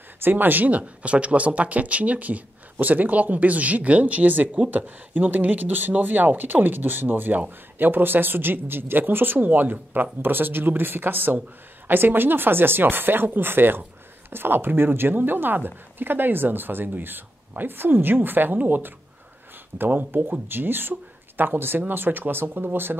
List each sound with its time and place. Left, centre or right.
0.2 s a woman's voice: right